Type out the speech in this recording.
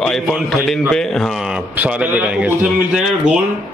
IPhone 13 पे हाँ सारे पे आएंगे। मिल जाएगा गोल्ड।